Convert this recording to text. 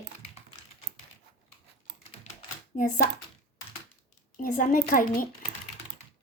Nie zamykaj mi.